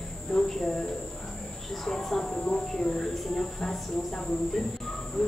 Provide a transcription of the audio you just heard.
Donc, je souhaite simplement que le Seigneur fasse selon sa volonté. Nous